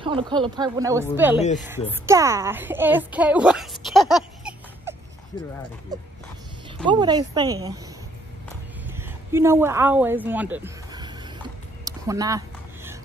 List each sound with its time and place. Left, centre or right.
0.0 s a woman's voice: centre
6.9 s speech: centre
8.9 s speech: centre
11.8 s a sound: centre